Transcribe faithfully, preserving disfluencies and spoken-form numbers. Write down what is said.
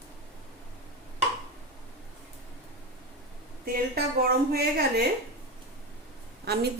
তেলটা গরম হয়ে গেলে আমি।